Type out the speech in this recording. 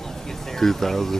2000.